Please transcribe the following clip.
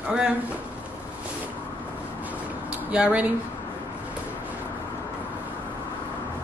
Okay. Y'all ready?